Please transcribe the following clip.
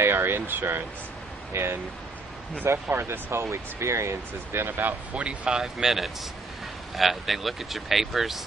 Our insurance, and so far this whole experience has been about 45 minutes. They look at your papers.